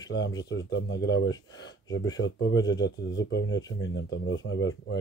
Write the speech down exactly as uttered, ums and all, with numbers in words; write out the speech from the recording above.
Myślałem, że coś tam nagrałeś, żeby się odpowiedzieć, a ty zupełnie o czym innym tam rozmawiasz o.